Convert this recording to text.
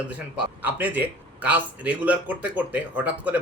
পাবেন। আপনি যে কাজ রেগুলার করতে করতে হঠাৎ করে।